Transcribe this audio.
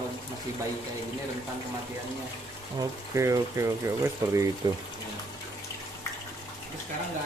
Masih bayi kayak gini rentan kematiannya. Oke, seperti itu. Ya. Terus sekarang nggak.